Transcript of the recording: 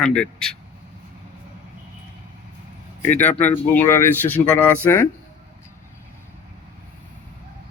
100। এটা আপনার বগুড়া রেজিস্ট্রেশন করা আছে।